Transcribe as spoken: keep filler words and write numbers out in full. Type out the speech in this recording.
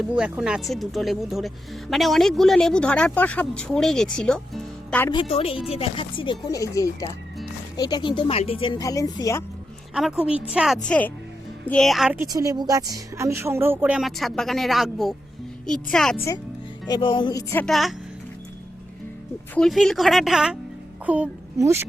লেবু এখন আছে, দুটো লেবু ধরে, মানে অনেকগুলো লেবু ধরার পর সব ঝরে গেছিল। তার ভেতর এই যে দেখাচ্ছি দেখুন, এই যে এইটা, এইটা কিন্তু মাল্টিজেন ভ্যালেন্সিয়া। আমার খুব ইচ্ছা আছে যে আর কিছু লেবু গাছ আমি সংগ্রহ করে আমার ছাদ বাগানে রাখবো, ইচ্ছা আছে, এবং ইচ্ছাটা ফুলফিল করাটা খুব মুশকিল।